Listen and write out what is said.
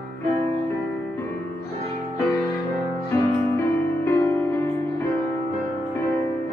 (no speech)